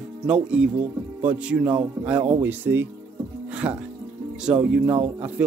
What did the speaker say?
No evil, but you know, I always see. Ha. So, you know, I feel.